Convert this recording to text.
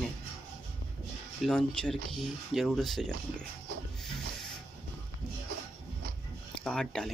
Launcher की ज़रूरत से जाएंगे, काट डालेंगे।